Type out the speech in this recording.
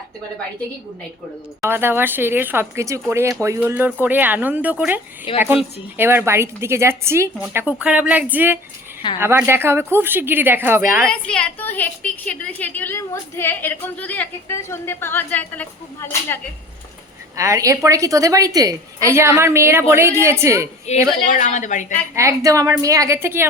রাত্রেবেলা বাড়িতে গিয়ে গুড নাইট করে দেবো। খাওয়া দাওয়া সেরে সবকিছু করে হই হুল্লোড় করে আনন্দ করে এখন এবার বাড়ির দিকে যাচ্ছি। মনটা খুব খারাপ লাগছে। হ্যাঁ। আবার দেখা হবে, খুব শিগগিরই দেখা হবে। আর সিরিয়াসলি এত হেক্টিক শিডিউলের মধ্যে এরকম যদি এক একটা সন্ধে পাওয়া যায় তাহলে খুব ভালোই লাগে। আর এরপরে কি তোদের বাড়িতে? এই যে আমার মেয়েরা বলেই দিয়েছে এরপর আমাদের বাড়িতে। একদম আমার মেয়ে আগে থেকে।